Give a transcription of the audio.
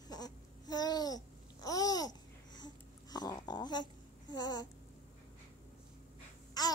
Aw.